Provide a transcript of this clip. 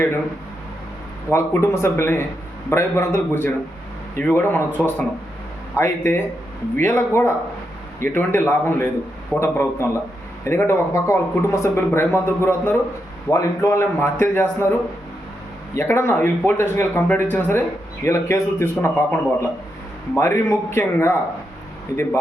చేయడం, వాళ్ళ కుటుంబ సభ్యుల్ని భయభ్రాంతులకు గురి చేయడం, ఇవి కూడా మనం చూస్తున్నాం. అయితే వీళ్ళకు కూడా ఎటువంటి లాభం లేదు కూటమి ప్రభుత్వంలో. ఎందుకంటే ఒక పక్క వాళ్ళ కుటుంబ సభ్యులు భయభ్రాంతులకు గురవుతున్నారు, వాళ్ళ ఇంట్లో వాళ్ళని హత్యలు చేస్తున్నారు. ఎక్కడన్నా వీళ్ళు పోలీస్ స్టేషన్కి వెళ్ళి కంప్లైంట్ ఇచ్చినా సరే వీళ్ళ కేసులు తీసుకున్న పాపన పోట్ల. మరీ ముఖ్యంగా ఇది.